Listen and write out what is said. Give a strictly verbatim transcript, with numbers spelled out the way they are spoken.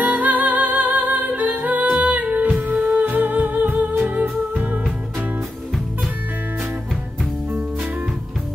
않아요.